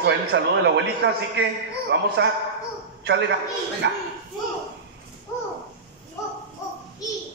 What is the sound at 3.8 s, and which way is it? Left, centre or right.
Speech, right.